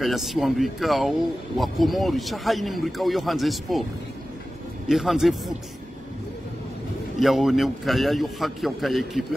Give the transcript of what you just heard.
Ukaya si wandru ikao wa Komori, sha haina mndru ikao yo handze sport, ye handze foot. Yaone ukaya yo haki ya ukaya ekipu